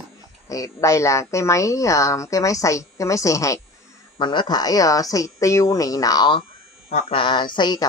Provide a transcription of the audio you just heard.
Thì đây là cái máy xay hạt. Mình có thể xay tiêu này nọ, hoặc là xay cà.